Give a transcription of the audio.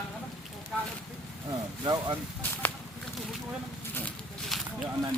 แล้วอัน เดี๋ยวอันนั้น